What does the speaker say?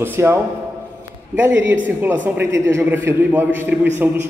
Social. Galeria de circulação para entender a geografia do imóvel e distribuição dos